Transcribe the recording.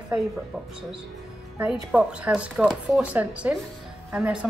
Favourite boxes. Now each box has got 4 scents in, and there's some.